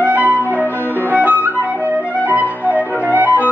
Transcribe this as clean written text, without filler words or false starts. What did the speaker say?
(no speech)